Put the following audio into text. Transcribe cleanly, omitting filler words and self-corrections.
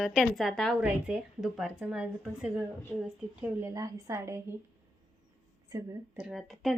त्यांचं आता आवरायचं आहे दुपारचं. माझं पण सगळं व्यवस्थित ठेवलेलं आहे, साड्याही सगळं. तर आता.